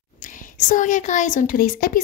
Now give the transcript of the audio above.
So ke guys, on today's episode.